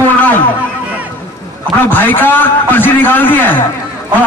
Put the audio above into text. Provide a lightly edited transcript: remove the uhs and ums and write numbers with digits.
बोल रहा हूँ, अपना भाई का पर्ची निकाल दिया है। और।